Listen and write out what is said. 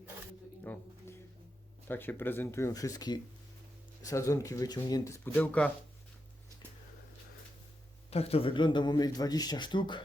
No. Tak się prezentują wszystkie sadzonki wyciągnięte z pudełka. Tak to wygląda, mamy ich 20 sztuk.